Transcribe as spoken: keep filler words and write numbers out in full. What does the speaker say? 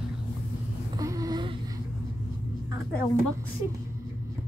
Ate, unboxing.